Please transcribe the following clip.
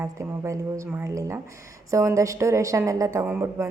ಜಾಸ್ತಿ mobile use ಮಾಡಲಿಲ್ಲ. So ಒಂದಷ್ಟು ರೇಷನ್ ಎಲ್ಲ ತೊಗೊಂಬಿಟ್ಟು.